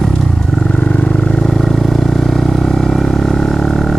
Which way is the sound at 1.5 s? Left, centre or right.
Centre.